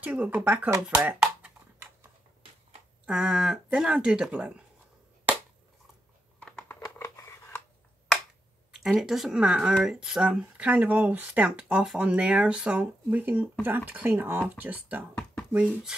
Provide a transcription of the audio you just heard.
To, we'll go back over it. Then I'll do the blue. And it doesn't matter, it's kind of all stamped off on there, so we don't have to clean it off, just we